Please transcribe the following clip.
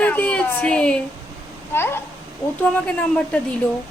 দিয়েছে। হ্যাঁ, ও তো আমাকে নাম্বারটা দিল।